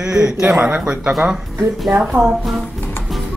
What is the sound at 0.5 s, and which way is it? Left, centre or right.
Speech, right.